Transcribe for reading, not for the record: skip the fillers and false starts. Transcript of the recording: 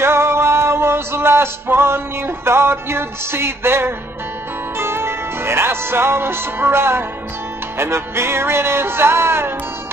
I was the last one you thought you'd see there. And I saw the surprise and the fear in his eyes.